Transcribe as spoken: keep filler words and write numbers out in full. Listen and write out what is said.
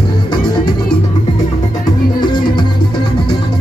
(no speech)